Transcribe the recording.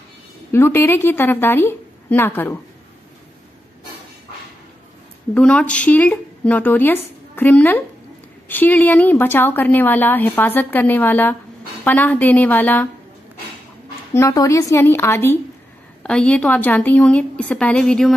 लुटेरे की तरफदारी ना करो। Do not shield notorious criminal. Shield यानी बचाव करने वाला, हिफाजत करने वाला, पनाह देने वाला। नोटोरियस यानी आदि, ये तो आप जानते ही होंगे, इससे पहले वीडियो में।